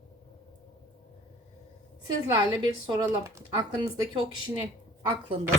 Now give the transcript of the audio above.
Sizlerle bir soralım. Aklınızdaki o kişinin aklında